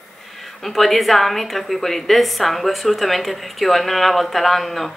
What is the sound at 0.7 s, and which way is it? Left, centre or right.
A woman's voice, centre.